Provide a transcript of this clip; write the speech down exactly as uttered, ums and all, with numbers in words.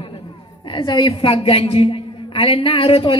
እዛው ይፋጋ እንጂ አለና ሮጦ።